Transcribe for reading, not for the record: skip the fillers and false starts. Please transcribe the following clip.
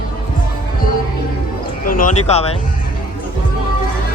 ตรงโน้นดีกว่าไหม